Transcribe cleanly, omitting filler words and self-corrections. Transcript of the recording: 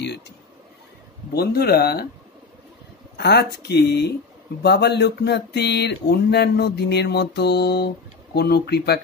ভিডিওটি। বন্ধুরা, আজকে বাবা লোকনাথের অন্যান্য দিনের মতো কোনো কৃপা।